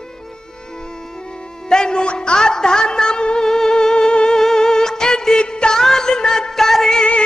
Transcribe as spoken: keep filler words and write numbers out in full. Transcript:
तैनू आधा नम एडी काल न करे।